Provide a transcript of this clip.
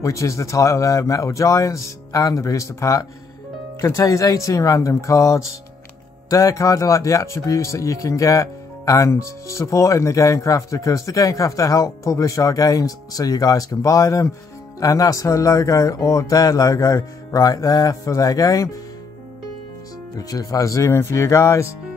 Which is the title there, Metal Giants, and the booster pack. Contains 18 random cards. They're kind of like the attributes that you can get, and supporting the Game Crafter, because the Game Crafter help publish our games so you guys can buy them. And that's her logo, or their logo right there for their game, which if I zoom in for you guys.